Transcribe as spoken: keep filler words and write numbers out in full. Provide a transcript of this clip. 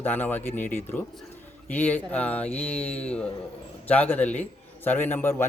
ದಾನವಾಗಿ ನೀಡಿದರು. ಈ ಆ, ಈ ಜಾಗದಲ್ಲಿ survey number one.